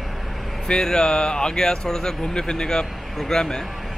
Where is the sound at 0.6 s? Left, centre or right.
Centre.